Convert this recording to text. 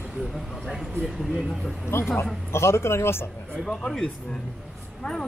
なんか明るくなりましたね。だいぶ明るいですね。前も。